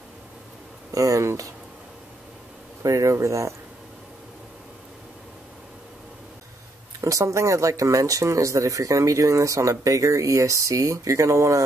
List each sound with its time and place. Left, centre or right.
0.9 s speech: right
2.8 s speech: right
7.0 s speech: right